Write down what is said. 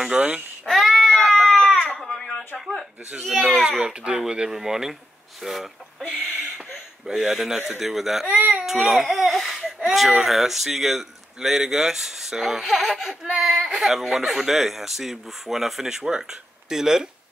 Going. Chocolate, Mommy, you want a chocolate? This is the noise we have to deal with every morning. So, but yeah, I didn't have to deal with that too long. Joe has. See you guys later, guys. So, have a wonderful day. I'll see you before when I finish work. See you later.